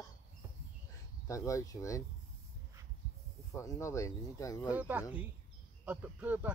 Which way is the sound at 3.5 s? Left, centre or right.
Centre.